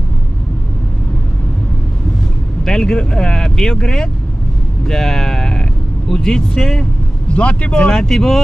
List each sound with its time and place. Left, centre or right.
2.6 s speech: centre
7.3 s speech: left
7.9 s speech: centre